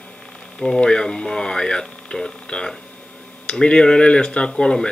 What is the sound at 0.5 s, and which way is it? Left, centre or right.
Speech, centre.